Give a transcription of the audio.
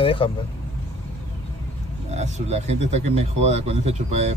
Dejan, pe. Ah, la gente está que me joda con esa chupada de.